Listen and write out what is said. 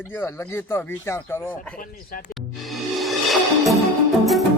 લગી તો વિચાર કરો.